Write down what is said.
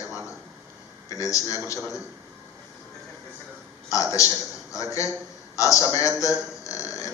പിന്നെ എന്ത് സിനിമയെക്കുറിച്ച് പറഞ്ഞു? ദശരഥം. അതൊക്കെ ആ സമയത്ത്.